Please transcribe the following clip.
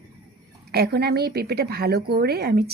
এখন আমি এই পেঁপেটা ভালো করে আমি